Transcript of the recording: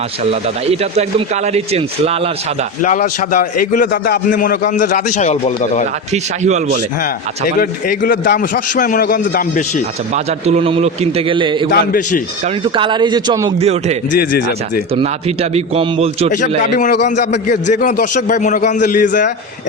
মাশাআল্লাহ দাদা, এটা তো একদম কালারই চেঞ্জ, লাল আর সাদা। লাল আর সাদা, এইগুলো দাদা আপনি মনে করেন যে রাতি সাইওয়াল বলে দাদা ভাই। রাথি শাহিওয়াল বলে। হ্যাঁ। আচ্ছা, এইগুলোর দাম সবসময় মনে করেন যে দাম বেশি। আচ্ছা, বাজার তুলনামূলক কিনতে গেলে দাম বেশি, কারণ একটু কালারে যে চমক দিয়ে ওঠে। জি। আচ্ছা, তো নাভি টাভি কম্বল চোট এসব গাভি মনে করেন যে আপনাকে যে কোনো দর্শক ভাই মনে করেন যে নিয়ে যায়।